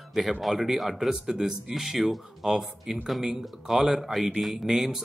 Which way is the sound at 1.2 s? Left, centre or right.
Centre.